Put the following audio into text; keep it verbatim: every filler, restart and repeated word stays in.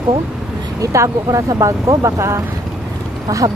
Ko. Itago ko na sa bag ko, baka.